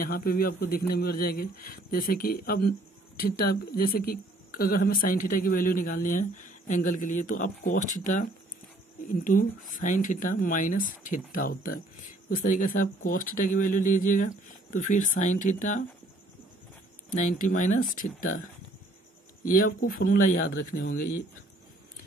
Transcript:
यहाँ पे भी आपको दिखने में जाएंगे। जैसे कि अब थीटा, जैसे कि अगर हमें साइन थीटा की वैल्यू निकालनी है एंगल के लिए, तो आप cos theta into sine theta minus theta होता है। उस तरीके से आप कॉस थीटा की वैल्यू लीजिएगा तो फिर sine theta 90 minus theta, ये आपको फॉर्मूला याद रखने होंगे। ये।